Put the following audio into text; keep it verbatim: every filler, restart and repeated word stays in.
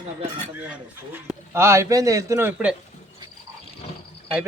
ఆ, అయిపోయింది, వెళ్తున్నాం ఇప్పుడే.